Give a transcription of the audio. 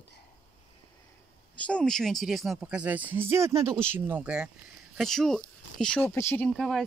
Что вам еще интересного показать? Сделать надо очень многое. Хочу еще почеренковать.